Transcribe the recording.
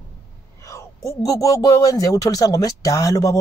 Kwenzeka uthola isangoma esidala, ubaba.